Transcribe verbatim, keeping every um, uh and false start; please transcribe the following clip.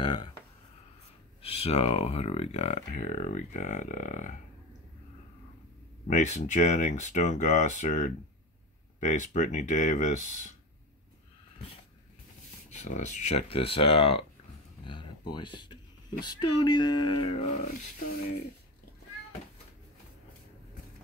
Yeah. So, what do we got here? We got uh, Mason Jennings, Stone Gossard, bass Brittany Davis. So let's check this out. Got our boy Stoney there. Oh, Stoney.